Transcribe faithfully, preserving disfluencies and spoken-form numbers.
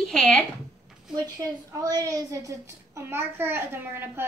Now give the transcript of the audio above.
Head. Which is all it is, it's, it's a marker, and then we're gonna put